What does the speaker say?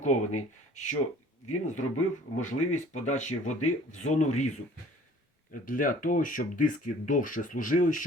Що він зробив можливість подачі води в зону різу для того, щоб диски довше служили.